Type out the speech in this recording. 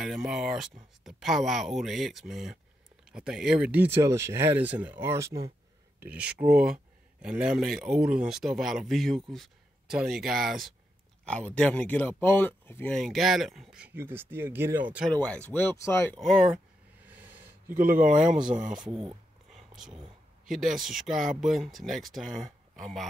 In my arsenal, it's the Power Out Odor X, man. I think every detailer should have this in the arsenal to destroy and laminate odor and stuff out of vehicles. I'm telling you guys, I would definitely get up on it. If you ain't got it, you can still get it on Turtle Wax website, or you can look on Amazon for it. So hit that subscribe button. Till next time, I'm out.